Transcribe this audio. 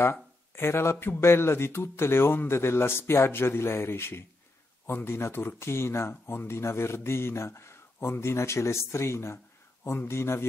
Era la più bella di tutte le onde della spiaggia di Lerici. Ondina turchina, ondina verdina, ondina celestrina, ondina.